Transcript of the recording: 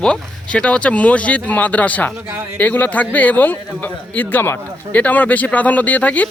সেটা হচ্ছে মসজিদ, মাদ্রাসা এগুলো থাকবে এবং ঈদগাহ মাঠ, এটা আমরা বেশি প্রাধান্য দিয়ে থাকি।